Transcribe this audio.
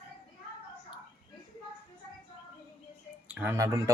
রান্নার রুমটা।